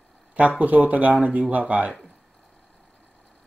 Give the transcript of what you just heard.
චක්කු සෝත ගාන ජිව්හා කාය.